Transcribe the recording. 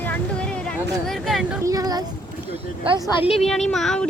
രണ്ടുപേർക്ക് രണ്ടു മീനാണ് ഗൈസ്. ഗൈസ്, വലിയ മീനാണ് ഈ മാവ്.